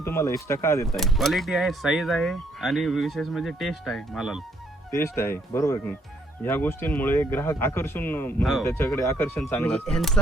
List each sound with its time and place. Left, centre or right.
0.0 s speech: centre
4.9 s a man's voice: centre